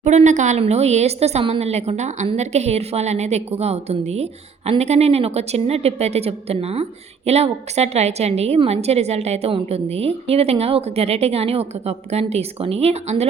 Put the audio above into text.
ఇప్పుడున్న కాలంలో ఏజ్తో సంబంధం లేకుండా అందరికీ హెయిర్ ఫాల్ అనేది ఎక్కువగా అవుతుంది. అందుకనే నేను ఒక చిన్న టిప్ అయితే చెప్తున్నా. ఇలా ఒకసారి ట్రై చేయండి, మంచి రిజల్ట్ అయితే ఉంటుంది. ఈ విధంగా ఒక గరిటె కానీ ఒక కప్ కానీ తీసుకొని అందులో